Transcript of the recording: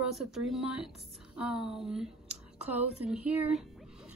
0 to 3 months clothes in here.